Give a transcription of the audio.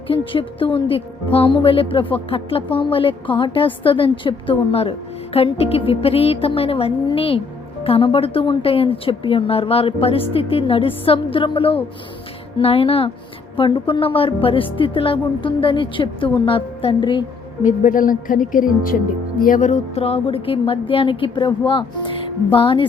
చెప్తూ ఉంది, పాము వలె ప్రభు, కట్ల పాము వలె కాటేస్తుందని చెప్తూ ఉన్నారు. కంటికి విపరీతమైనవన్నీ కనబడుతూ ఉంటాయని చెప్పి ఉన్నారు. వారి పరిస్థితి నడి సముద్రంలో నాయన పండుకున్న వారి పరిస్థితిలాగా ఉంటుందని చెప్తూ ఉన్నారు. తండ్రి, మీ బిడ్డలను కనికరించండి. ఎవరు త్రాగుడికి మద్యానికి ప్రభువా బానిస.